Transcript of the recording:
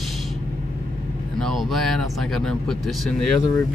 And all that. I think I done put this in the other review.